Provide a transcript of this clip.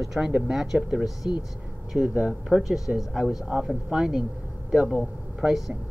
Trying to match up the receipts to the purchases, I was often finding double pricing.